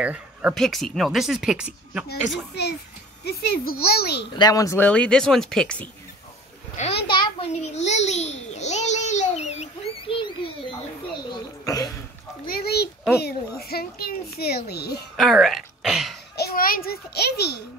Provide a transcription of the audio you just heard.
Or Pixie. No, this is Pixie. No, this one. This is Lily. That one's Lily. This one's Pixie. I want that one to be Lily. Lily, Lily, Sunken Silly, silly. Lily, Lily, Sunken Silly. All right. It rhymes with Izzy.